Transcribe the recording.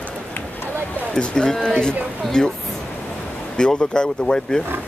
I like that. Is it the older guy with the white beard?